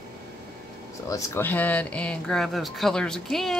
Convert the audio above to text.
So let's go ahead and grab those colors again.